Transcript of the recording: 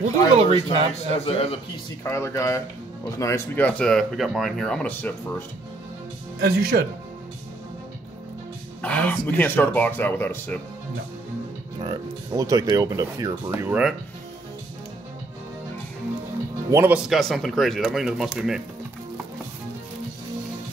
We'll do a little recap. Nice. As a PC Kyler guy, it was nice. We got mine here. I'm gonna sip first. As you should. We can't start a box out without a sip. No. All right. It looked like they opened up here for you, right? One of us has got something crazy. That means it must be me.